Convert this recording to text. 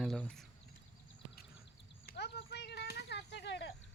ओ पप्पा, इकडे ना सापचं.